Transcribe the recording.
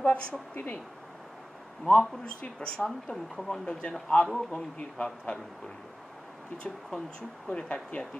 শক্তি নেই। মহাপুরুষটির প্রশান্ত মুখমণ্ডল যেন আরও গম্ভীর ভাব ধারণ করিল। কিছুক্ষণ চুপ করে থাকিয়া তিনি।